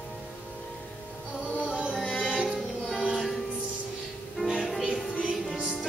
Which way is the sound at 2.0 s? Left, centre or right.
Centre.